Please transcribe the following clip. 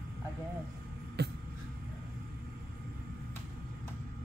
I guess.